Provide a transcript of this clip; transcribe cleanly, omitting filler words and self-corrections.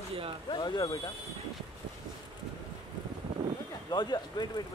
Georgia बेटा, Georgia, wait wait.